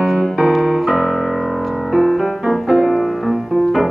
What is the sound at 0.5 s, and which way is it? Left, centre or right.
Piano, centre.